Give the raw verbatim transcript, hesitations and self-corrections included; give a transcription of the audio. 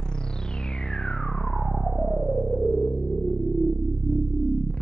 (no speech)